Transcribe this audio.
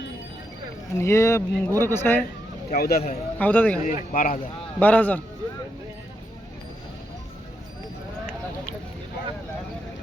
आणि हे गोरं कसं आहे? ते अवधात आहे. अवधात आहे का? 12,000. 12,000.